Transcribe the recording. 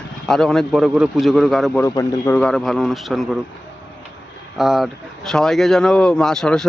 আরও অনেক বড় করে পুজো করুক, আরও বড় প্যান্ডেল করুক, আরও ভালো অনুষ্ঠান করুক। আর সবাইকে যেন মা সরস্বতী।